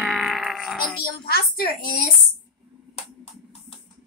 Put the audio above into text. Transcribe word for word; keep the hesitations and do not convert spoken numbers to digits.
And the imposter is.